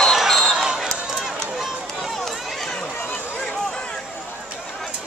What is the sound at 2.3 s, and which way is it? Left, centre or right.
Run, centre.